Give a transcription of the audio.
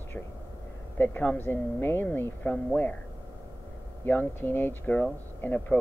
That comes in mainly from where? Young teenage girls, inappropriate.